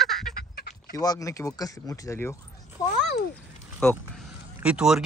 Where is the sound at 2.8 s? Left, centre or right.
Centre.